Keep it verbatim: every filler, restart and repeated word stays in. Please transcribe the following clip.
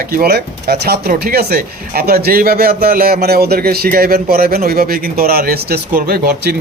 কি বলে ছাত্র, ঠিক আছে? আপনার যেইভাবে আপনার মানে ওদেরকে শিখাইবেন পড়াইবেন ওইভাবেই কিন্তু ওরা রেস্ট টেস্ট করবে, ঘর চিনবে।